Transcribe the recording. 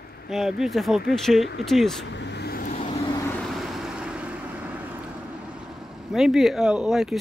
A beautiful picture it is. Maybe like you